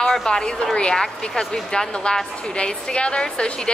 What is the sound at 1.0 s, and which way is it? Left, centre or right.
A woman's voice, centre.